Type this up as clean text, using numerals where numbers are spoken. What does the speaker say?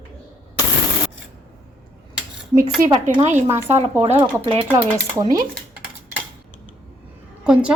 Mixie పట్టిన ఈ masala powder ఒక ప్లేట్లో వేసుకొని కొంచెం.